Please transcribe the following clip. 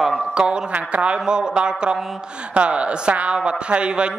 កូនខាងក្រោយមកដល់ក្រុងសាវត្ថីវិញ។